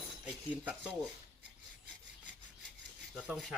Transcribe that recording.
ไอ้ครีมตัดโซ่ เราต้องใช้